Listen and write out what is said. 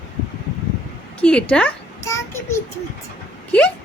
কি এটা? কি?